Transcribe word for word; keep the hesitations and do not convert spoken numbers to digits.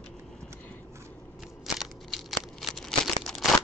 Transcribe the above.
(no speech)